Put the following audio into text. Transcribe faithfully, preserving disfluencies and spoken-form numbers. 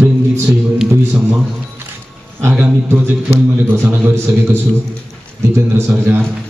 प्रेम गीत दुईसम्म आगामी प्रोजेक्ट पनि मैले घोषणा गरिसकेको छु। दिपेन्द्र सरकार।